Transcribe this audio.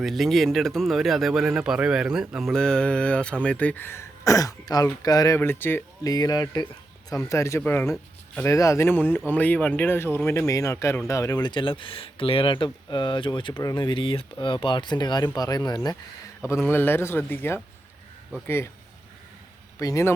ഇല്ലെങ്കിൽ എന്റെ അടുത്തും അവർ അതേപോലെ തന്നെ പറയുമായിരുന്നു. നമ്മൾ ആ സമയത്ത് ആൾക്കാരെ വിളിച്ച് ലീഗലായിട്ട് സംസാരിച്ചപ്പോഴാണ്, അതായത് അതിന് മുന്നേ നമ്മൾ ഈ വണ്ടിയുടെ ഷോറൂമിന്റെ മെയിൻ ആൾക്കാരുണ്ട്, അവരെ വിളിച്ചെല്ലാം ക്ലിയറായിട്ട് ചോദിച്ചപ്പോഴാണ് ഇവർ ഈ പാർട്സിന്റെ കാര്യം പറയുന്നത് തന്നെ. അപ്പോൾ നിങ്ങളെല്ലാവരും ശ്രദ്ധിക്കുക. ഓക്കെ, അപ്പോൾ ഇനി.